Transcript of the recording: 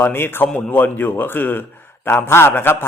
ตอนนี้เขาหมุนวนอยู่ก็คือตามภาพนะครับ